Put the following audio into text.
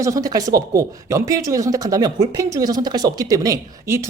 선택할 수가 없고 연필 중에서 선택한다면 볼펜 중에서 선택할 수 없기 때문에 이 두